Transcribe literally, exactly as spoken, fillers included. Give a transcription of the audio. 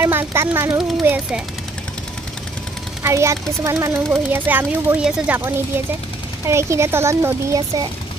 আৰু মান- তাত মানুহ শুই আছে আৰু ইয়াত কিছুমান মানুহ বহি আছে। আমিও বহি আছো, যাব নিদিয়ে যে। আৰু এইখিনি তলত নদী আছে।